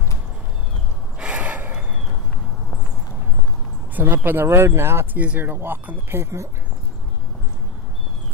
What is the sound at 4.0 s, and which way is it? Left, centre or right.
Speech, right.